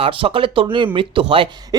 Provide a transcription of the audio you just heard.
সকালে তরুণীর মৃত্যু হয়।